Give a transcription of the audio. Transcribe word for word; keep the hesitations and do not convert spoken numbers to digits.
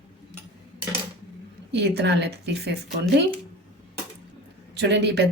ఈ విత్తనాలు అయితే తీసేసుకోండి. చూడండి, ఈ పెద్ద.